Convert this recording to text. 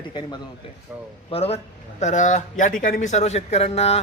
ठिकाणी मदत होते. बरोबर. तर या ठिकाणी मी सर्व शेतकऱ्यांना.